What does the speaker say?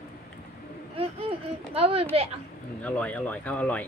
อร่อย อร่อย อร่อยครับ อร่อย